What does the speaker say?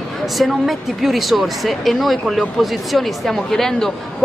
Se non metti più risorse, e noi con le opposizioni stiamo chiedendo